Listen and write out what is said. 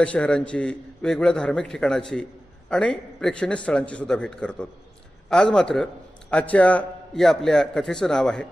शहरांची, वेगवेगळ्या धार्मिक ठिकाणाची आणि प्रेक्षणीय स्थळांची सुद्धा भेट करतो. आज मात्र आजच्या या आपल्या कथेचं नाव आहे.